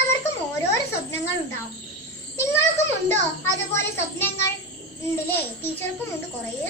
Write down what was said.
എല്ലാവർക്കും ഓരോരോ സ്വപ്നങ്ങൾ ഉണ്ടാവും. നിങ്ങൾക്കുമുണ്ടോ അതുപോലെ സ്വപ്നങ്ങൾ? ഉണ്ടല്ലേ? ടീച്ചർക്കുമുണ്ട് കുറേ.